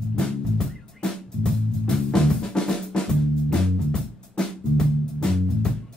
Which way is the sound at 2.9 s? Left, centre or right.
Left.